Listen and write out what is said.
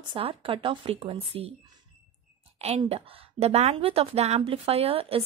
Are cutoff frequency. And the bandwidth of the amplifier is